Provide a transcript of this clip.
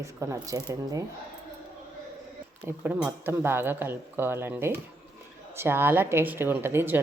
తీసుకొని వచ్చేసింది. ఇప్పుడు మొత్తం బాగా కలుపుకోవాలండి. చాలా టేస్ట్గా ఉంటుంది.